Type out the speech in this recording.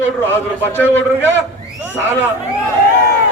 ಆದ್ರೂ ಬಚ್ಚೇಗೌಡರಿಗೆ ಸಾಲ.